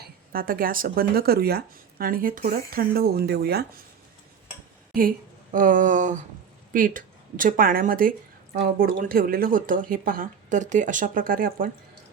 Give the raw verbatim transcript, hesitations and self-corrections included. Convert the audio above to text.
आता गॅस बंद करूया आणि हे थोडं थंड होऊन देऊया. हे पीठ जे पाण्यामध्ये बुडवून ठेवलेलं होतं, हे पहा, तर ते अशा प्रकारे आपण.